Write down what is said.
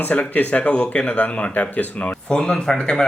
Select చేశాక okay అనే దాన్ని మనం ట్యాప్ చేసుకున్నాం. ఫోన్లో ఫ్రంట్ కెమెరా.